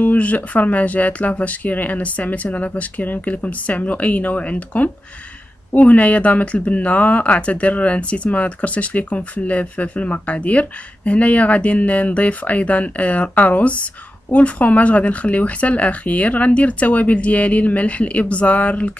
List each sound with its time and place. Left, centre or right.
0.0 s speech: left